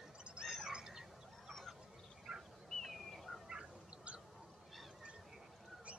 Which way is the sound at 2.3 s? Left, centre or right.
Centre.